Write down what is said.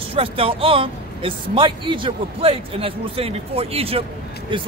Stretched out arm and smite Egypt with plagues. And as we were saying before, Egypt is